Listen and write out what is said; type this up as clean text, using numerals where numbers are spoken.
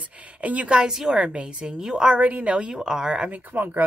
And you guys, you are amazing. You already know you are. I mean, come on, girl.